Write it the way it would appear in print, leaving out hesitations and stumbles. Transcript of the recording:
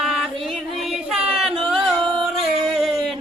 Ri ri.